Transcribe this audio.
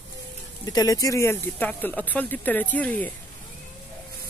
ب30 ريال، دي بتاعت الأطفال دي ب30 ريال.